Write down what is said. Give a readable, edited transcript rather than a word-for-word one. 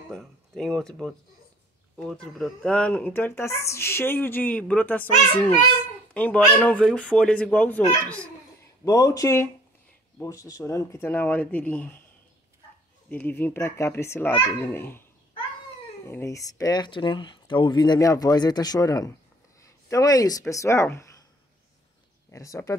Tem outro brotando. Então ele tá cheio de brotaçõezinhas. Embora não veio folhas igual os outros. Bolt! Bolt tá chorando porque tá na hora dele vir pra cá, pra esse lado. Ele é esperto, né? Tá ouvindo a minha voz, ele tá chorando. Então é isso, pessoal. Era só pra